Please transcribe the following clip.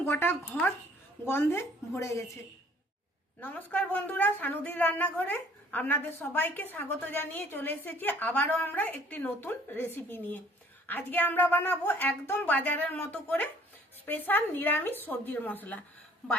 গোটা ঘর গন্ধে ভরে গেছে। নমস্কার বন্ধুরা, সানুদির রান্নাঘরে আপনাদের সবাইকে স্বাগত জানিয়ে চলে এসেছি আবারও আমরা একটি নতুন রেসিপি নিয়ে। আজকে আমরা বানাবো একদম বাজারের মতো করে স্পেশাল নিরামিষ সবজির মশলা।